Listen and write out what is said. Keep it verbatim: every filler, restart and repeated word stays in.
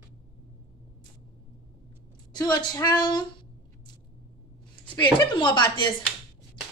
To a child. Spirit, tell me more about this.